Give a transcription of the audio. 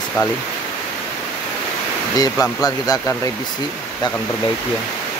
Sekali. Jadi pelan-pelan kita akan revisi, kita akan perbaiki ya.